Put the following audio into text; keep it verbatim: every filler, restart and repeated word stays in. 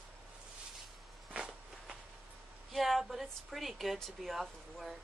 Yeah, but it's pretty good to be off of work.